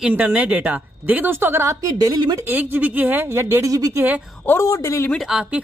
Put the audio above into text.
Internet data. देखिए दोस्तों, अगर आपकी daily limit 1 GB की है या 1.5 GB की है और वो डेली लिमिट आपकी